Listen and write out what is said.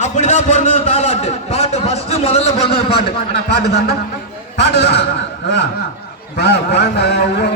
அப்படிதான் பிறந்தது தாலாட்டு பாட்டு. ஃபர்ஸ்ட் முதல்ல பிறந்தது பாட்டு. ஆனா பாட்டு தான்டா, பாட்டு தான். குழந்தை.